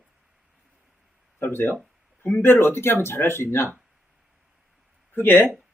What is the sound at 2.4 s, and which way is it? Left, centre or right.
Speech, left.